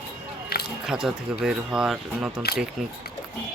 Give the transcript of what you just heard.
খাঁচা থেকে বের হওয়ার নতুন টেকনিক।